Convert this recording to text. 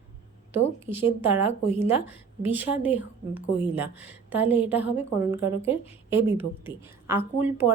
তো কিসের দ্বারা কহিলা? বিষাদে কহিলা। তাহলে এটা হবে করণকারকের এ বিভক্তি। আকুল।